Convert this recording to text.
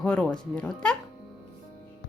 Розміру, так?